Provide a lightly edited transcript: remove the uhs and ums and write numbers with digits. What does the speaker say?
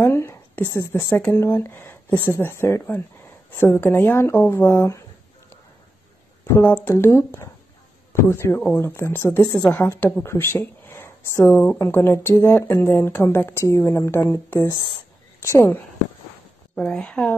One, this is the second one, this is the third one. So we're gonna yarn over, pull out the loop, pull through all of them. So this is a half double crochet. So I'm gonna do that and then come back to you when I'm done with this chain. What I have.